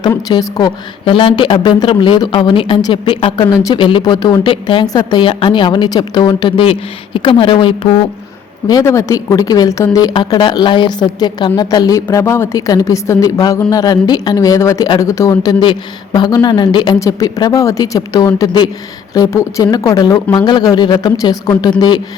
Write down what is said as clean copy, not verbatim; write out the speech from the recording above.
చేసుకో, ఎలాంటి అభ్యంతరం లేదు అవని అని చెప్పి అక్కడి నుంచి వెళ్ళిపోతూ ఉంటే thanks అత్తయ్య అని అవని చెప్తూ ఉంటుంది. ఇక మరోవైపు వేదవతి గుడికి వెళ్తుంది. అక్కడ లాయర్ సత్య కన్న తల్లి ప్రభావతి కనిపిస్తుంది. బాగున్నారండి అని వేదవతి అడుగుతూ ఉంటుంది. బాగున్నానండి అని చెప్పి ప్రభావతి చెప్తూ ఉంటుంది. రేపు చిన్న కోడలు మంగళగౌరి వ్రతం చేసుకుంటుంది.